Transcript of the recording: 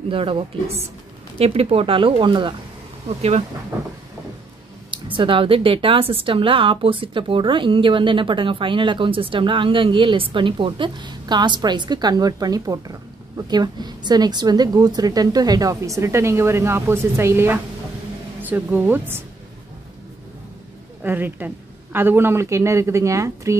இதோட ஒர்க்கிங்ஸ் எப்படி போட்டாலும் ஒன்று தான், ஓகேவா? ஸோ அதாவது டெட்டா சிஸ்டமில் ஆப்போசிட்டில் போடுறோம். இங்கே வந்து என்ன பண்ணுறாங்க? ஃபைனல் அக்கௌண்ட் சிஸ்டமில் அங்கங்கேயே லெஸ் பண்ணி போட்டு காஸ்ட் ப்ரைஸ்க்கு கன்வெர்ட் பண்ணி போட்டுறோம், ஓகேவா? ஸோ நெக்ஸ்ட் வந்து goods return to head office. Return எங்கே வருங்க? ஆப்போசிட் சைட்லையா? So goods return அதுவும் நம்மளுக்கு என்ன இருக்குதுங்க? த்ரீ.